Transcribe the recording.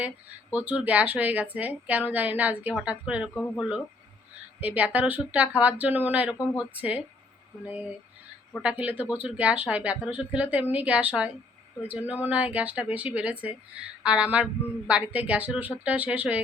প্রচুর গ্যাস হয়ে গেছে, কেন জানি না আজকে হঠাৎ করে এরকম হলো। এই ব্যথার ওষুধটা খাওয়ার জন্য মনে হয় এরকম হচ্ছে, মানে ওটা খেলে তো প্রচুর গ্যাস হয়, ব্যথার ওষুধ খেলে তো এমনি গ্যাস হয়, ওই জন্য মনে হয় গ্যাসটা বেশি বেড়েছে। আর আমার বাড়িতে গ্যাসের ওষুধটা শেষ হয়ে।